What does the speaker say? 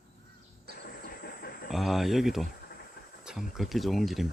아, 여기도 참 걷기 좋은 길입니다.